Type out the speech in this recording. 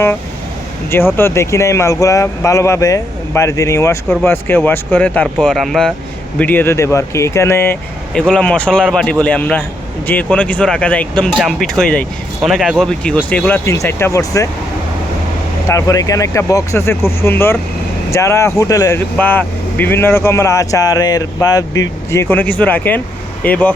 যেহেতু দেখি নাই মালগুলা ভালোভাবে, বাড়িতে নিয়ে ওয়াশ করবো আজকে। ওয়াশ করে তারপর আমরা ভিডিওতে দেবো আর কি। এখানে এগুলো মশলার বাটি বলি আমরা, যে কোনো কিছু রাখা যায়, একদম জাম্পিট হয়ে যায়। অনেক আগেও বিক্রি করছি, এগুলো 3-4টা পড়ছে। তারপর এখানে একটা বক্স আছে খুব সুন্দর, যারা হোটেলের বা বিভিন্ন রকমের আচারের বা যে কোনো কিছু রাখেন এই বক্স।